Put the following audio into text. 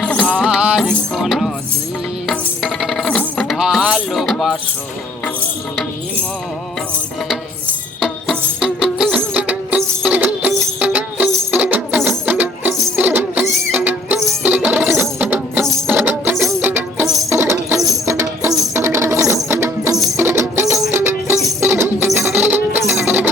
আর কোনো দিন ভালোবাসো তুমি মোরে।